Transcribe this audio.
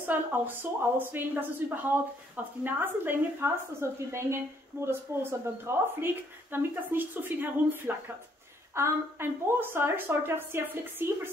Bosal auch so auswählen, dass es überhaupt auf die Nasenlänge passt, also auf die Länge, wo das Bosal dann drauf liegt, damit das nicht zu viel herumflackert. Ein Bosal sollte auch sehr flexibel